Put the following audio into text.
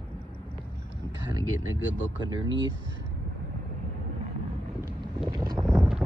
I'm kind of getting a good look underneath.